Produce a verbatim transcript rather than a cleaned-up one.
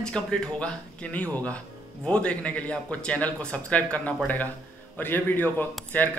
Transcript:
Complete होगा कि नहीं होगा वो देखने के लिए आपको चैनल को सब्सक्राइब करना पड़ेगा और ये वीडियो को शेयर।